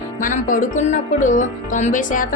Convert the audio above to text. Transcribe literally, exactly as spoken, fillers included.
మనం పడుకున్నప్పుడు తొంభై శాతం.